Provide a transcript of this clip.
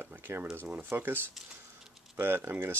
My camera doesn't want to focus, but I'm going to